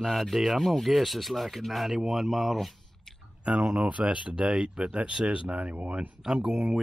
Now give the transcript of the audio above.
An idea. I'm gonna guess it's like a 91 model. I don't know if that's the date, but that says 91. I'm going with.